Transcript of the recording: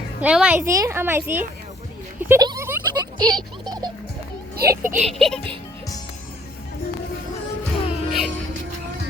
ไหนเอาใหม่สิเอาใหม่สิ